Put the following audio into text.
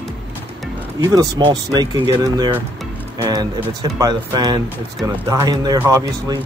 Even a small snake can get in there, and if it's hit by the fan, it's gonna die in there, obviously.